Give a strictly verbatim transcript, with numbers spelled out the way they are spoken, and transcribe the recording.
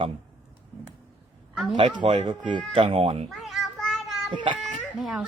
อันนี้ ท้ายทอยก็คือกระงอน ไม่เอา ไม่เอา